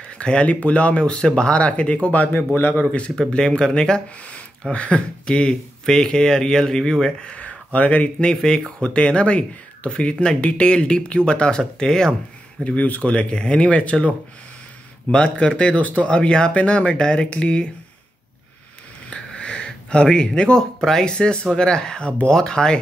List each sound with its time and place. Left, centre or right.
0.2 s speech: left
2.3 s a man's voice: left
3.2 s speech: centre
4.2 s a sound: left
4.7 s speech: left; by 7.2 s centre
7.3 s speech: left; by 12.2 s centre
12.6 s speech: left
19.0 s a sound: left
21.0 s speech: left